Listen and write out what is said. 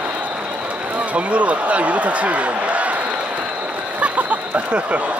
정근우가 딱 이렇다 치면 되는데.